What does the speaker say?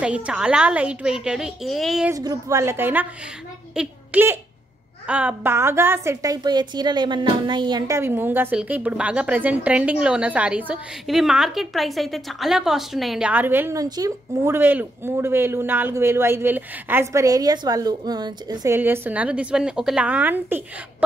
చాలా light weighted, ఏ age group వాళ్ళకైనా ఇట్లే బాగా సెట్ అయిపోయే చీరలు ఏమన్నా ఉన్నాయి అంటే అవి మూంగా సిల్క్. ఇప్పుడు బాగా ప్రజెంట్ ట్రెండింగ్లో ఉన్న సారీస్ ఇవి. మార్కెట్ ప్రైస్ అయితే చాలా కాస్ట్ ఉన్నాయండి. 6,000 నుంచి 3,000, 3,000, 4,000, 5,000 as per areas వాళ్ళు సేల్ చేస్తున్నారు. This one ఒకలాంటి.